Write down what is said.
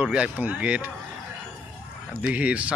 একদম গেট দিঘির।